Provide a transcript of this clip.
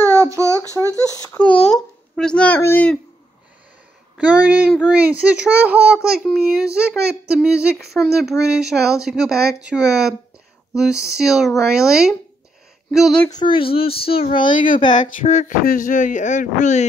Books. I went to school, but it's not really Garden Green. See, the Trihawk like music, right? The music from the British Isles. You can go back to Lucille Riley. Go look for his Lucille Riley. Go back to her because I really.